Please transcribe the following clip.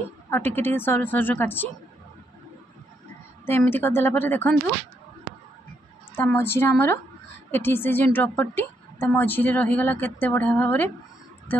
ଆଉ ଟିକେ ଟିକେ ସରୁ ସରୁ କାଟିଛି। ତ ଏମିତି କରିଦେଲା ପରେ ଦେଖନ୍ତୁ, ତା ମଝିରେ ଆମର ଏଠି ସେ ଯେଉଁ ଡ୍ରପର୍ଟି ତା ମଝିରେ ରହିଗଲା କେତେ ବଢ଼ିଆ ଭାବରେ। ତ।